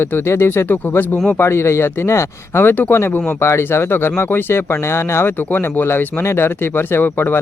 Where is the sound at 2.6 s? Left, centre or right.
Left.